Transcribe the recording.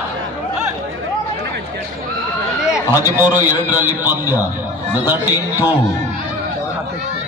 13-2ರಲ್ಲಿ ಪಂದ್ಯ. 13-2.